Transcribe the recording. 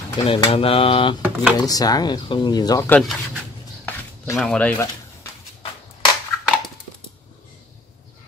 Cái này nó bị ánh sáng không nhìn rõ cân. Tôi mang vào đây vậy.